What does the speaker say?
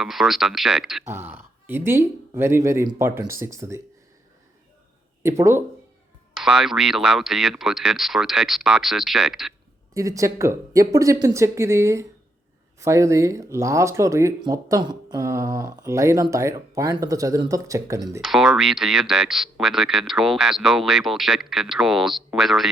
First unchecked. ఇది very very important సిక్స్త్ది. ఇప్పుడు 5. Read aloud the input hints for text boxes checked. ఇది check. ఎప్పుడు చెప్పింది చెక్ ఇది? ఫైవ్ది లాస్ట్లో మొత్తం లైన్ అంతా, పాయింట్ అంతా చదివిన తర్వాత చెక్ అనింది. 4. Read the index when the control has no label checked controls, whether the